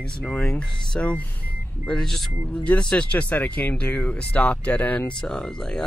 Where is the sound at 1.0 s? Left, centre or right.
Left.